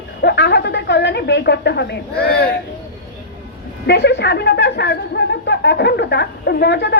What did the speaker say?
ও আহতদের কল্যাণে ব্যয় করতে হবে। দেশের স্বাধীনতা, সার্বভৌমত্ব, অখণ্ডতা ও মর্যাদা।